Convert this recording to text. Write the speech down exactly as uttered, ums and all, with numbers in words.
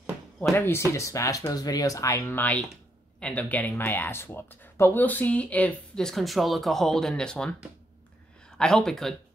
Whenever you see the Smash Bros. Videos, I might end up getting my ass whooped. But we'll see if this controller could hold in this one. I hope it could.